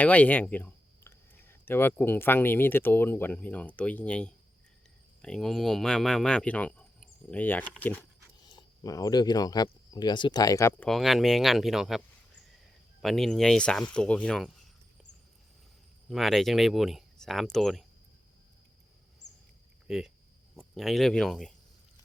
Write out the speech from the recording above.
ไว้แห้งพี่น้อง แต่ว่ากุ้งฟังนี่มีแต่ตัวอ้วนๆพี่น้องตัวใหญ่ ไปงมๆมามามาพี่น้อง อยากกิน มาเอาเด้อพี่น้องครับเหลือสุดท้ายครับพองานแม่งานพี่น้องครับ ปลานิลใหญ่สามตัวพี่น้อง มาได้จังไดบูนี่สามตัวนี่ เฮ้ย บักใหญ่เลยพี่น้องพี่